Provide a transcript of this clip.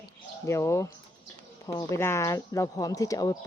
เดี๋ยว พอเวลาเราพร้อมที่จะเอาไป